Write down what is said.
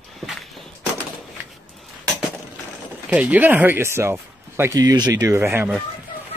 Okay, you're gonna hurt yourself like you usually do with a hammer.